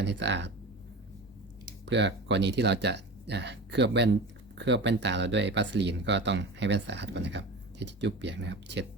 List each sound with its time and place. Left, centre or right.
0.0 s speech: right
1.9 s speech: right